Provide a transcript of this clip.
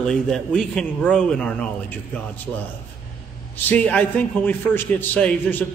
That we can grow in our knowledge of God's love. See, I think when we first get saved, there's a